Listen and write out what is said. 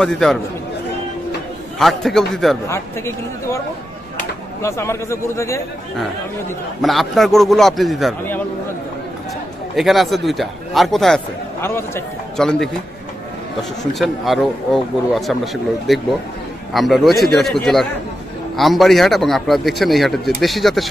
দিতে পারবেন, হাট থেকেও দিতে পারবেন। হাট থেকে কিনে দিতে পারবো, প্লাস আমার কাছে গরু থাকে, আমিও দিতে পারবো। মানে আপনার গরুগুলো আপনি দিতে পারবেন। আমি আমার গরুটা দিতে পারবো। আচ্ছা, এখানে আছে দুইটা, আর কোথায় আছে? আরো আছে চারটে। চলেন দেখি। দর্শক শুনছেন, আরো গরু আছে, আমরা সেগুলো দেখব। আমরা রয়েছি দিনাজপুর জেলার আমবাড়ি হাট এবং আপনারা দেখছেন এই হাটের যে দেশি জাতের।